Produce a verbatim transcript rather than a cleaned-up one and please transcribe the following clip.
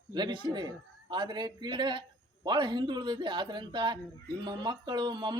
ಲಭಿಸಿದೆ. ಆದರೆ ಕ್ರೀಡೆ ಭಾಳ ಹಿಂದುಳಿದಿದೆ. ಆದ್ದರಿಂದ ನಿಮ್ಮ ಮಕ್ಕಳು ಮೊಮ್ಮ.